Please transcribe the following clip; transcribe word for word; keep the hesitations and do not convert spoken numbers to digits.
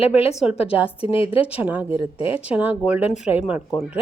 ಕಡಲೆಬೇಳೆ ಸ್ವಲ್ಪ ಜಾಸ್ತಿನೇ ಇದ್ದರೆ ಚೆನ್ನಾಗಿರುತ್ತೆ. ಚೆನ್ನಾಗಿ ಗೋಲ್ಡನ್ ಫ್ರೈ ಮಾಡಿಕೊಂಡ್ರೆ.